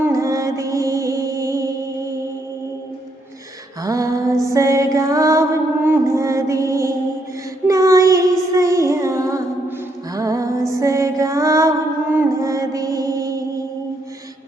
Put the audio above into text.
ఉన్నది, ఆశగా ఉన్నది నా యేసయ్యా, ఆశగా ఉన్నది.